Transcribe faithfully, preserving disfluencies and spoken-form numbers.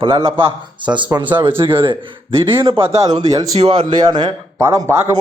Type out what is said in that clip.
இப்பெல்லாம் இல்லைப்பா, சஸ்பென்ஸாக வச்சிருக்காரு. திடீர்னு பார்த்தா அது வந்து எல்சியூவா இல்லையான்னு படம் பார்க்கும்.